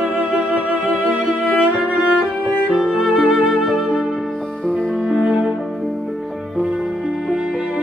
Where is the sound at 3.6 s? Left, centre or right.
Centre.